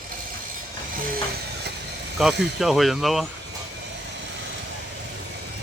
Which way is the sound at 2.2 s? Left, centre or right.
Centre.